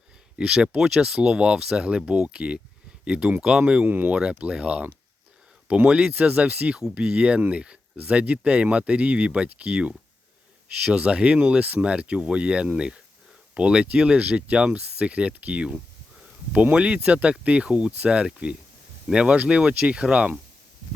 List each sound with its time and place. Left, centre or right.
0.3 s speech: centre
3.8 s speech: right
4.1 s speech: centre